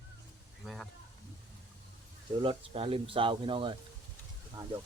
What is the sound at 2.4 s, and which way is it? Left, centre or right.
Speech, right.